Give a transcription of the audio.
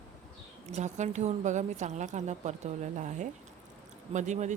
झाकण ठेवून बघा, मी चांगला कांदा परतवलेला आहे. मधी मधी.